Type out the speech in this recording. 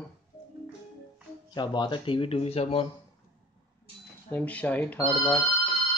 क्या बात है, टीवी टूवी सब ऑन, शाही ठाट बाट।